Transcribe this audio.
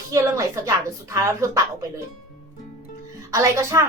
เครียดเรื่องอะไรสักอย่างแต่สุดท้ายแล้วเธอตัดออกไปเลย อะไรก็ช่าง